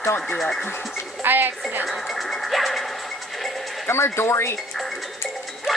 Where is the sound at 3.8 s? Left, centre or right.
Left.